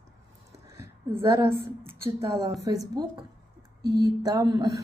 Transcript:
Зараз читала Фейсбук, і там